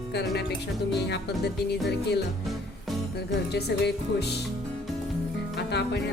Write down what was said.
करण्यापेक्षा तुम्ही ह्या पद्धतीने जर केलं तर घरचे सगळे खुश. आता आपण.